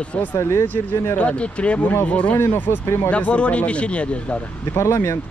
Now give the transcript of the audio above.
Au fost alegeri generale. Toate treburile. Numai Voronin a fost primul ales în Dar Voronin de Parlament. cine e ales, dar? De Parlament.